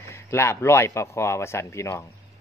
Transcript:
ลาบลอยปลาค่อว่าซั่นพี่น้อง